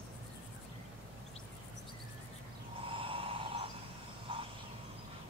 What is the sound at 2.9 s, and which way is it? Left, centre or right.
Vehicle, centre.